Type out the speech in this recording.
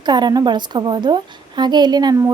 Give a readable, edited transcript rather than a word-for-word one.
ಖಾರನೂ ಬಳಸ್ಕೋಬೋದು. ಹಾಗೆ ಇಲ್ಲಿ ನಾನು.